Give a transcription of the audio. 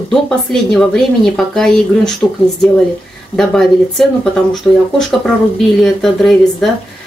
До последнего времени, пока ей грюнштук не сделали, добавили цену, потому что и окошко прорубили, это Древис, да.